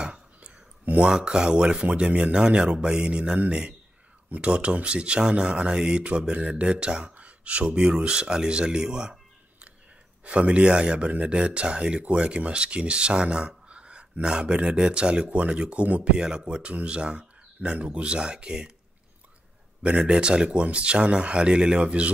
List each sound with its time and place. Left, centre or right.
0.0 s a sound: right
0.8 s speech: right
1.1 s speech: centre
19.8 s speech: right